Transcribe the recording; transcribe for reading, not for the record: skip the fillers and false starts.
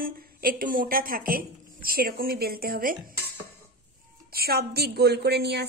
একটু মোটা থাকে সেরকমই বেলতে হবে। সব দিক গোল করে নিয়ে।